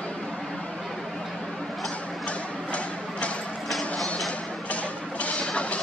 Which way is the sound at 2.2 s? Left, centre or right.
Left.